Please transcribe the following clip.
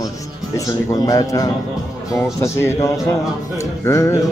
Et ce n'est qu'au matin qu'on s'assied enfin.